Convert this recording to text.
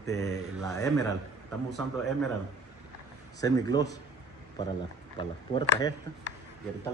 La Emerald, estamos usando Emerald Semi Gloss para las puertas estas. Y ahorita.